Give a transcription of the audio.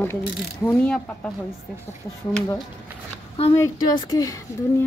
আমাদের এই যে ধনিয়া পাতা হয়েছে কত সুন্দর। আমি একটু আজকে ধনিয়া।